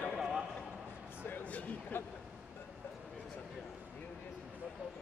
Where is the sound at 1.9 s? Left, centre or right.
Left.